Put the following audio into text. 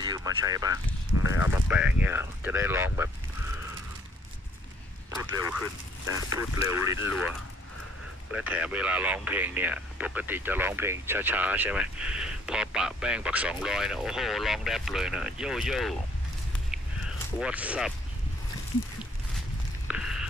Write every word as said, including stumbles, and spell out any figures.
ยืมมาใช้บ้างนะเอามาแปะเงี้ยจะได้ร้องแบบ พูดเร็วขึ้นนะพูดเร็วลิ้นรัว และแถมเวลาร้องเพลงเนี่ย ปกติจะร้องเพลงช้าๆใช่ไหม พอปะแป้งปักสองร้อยนะโอ้โหร้องแรปเลยนะ Yo yo what's up.